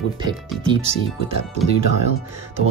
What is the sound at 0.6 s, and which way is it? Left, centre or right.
Speech, centre.